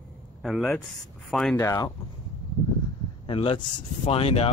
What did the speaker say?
And let's find out.